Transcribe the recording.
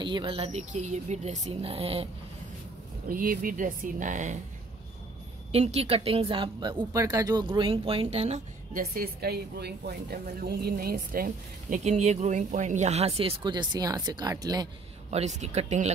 ये वाला देखिए, ये भी ड्रेसिना है, ये भी ड्रेसिना है। इनकी कटिंग्स आप ऊपर का जो ग्रोइंग पॉइंट है ना, जैसे इसका ये ग्रोइंग पॉइंट है, मैं लूँगी नहीं इस टाइम, लेकिन ये ग्रोइंग पॉइंट यहाँ से इसको जैसे यहाँ से काट लें और इसकी कटिंग।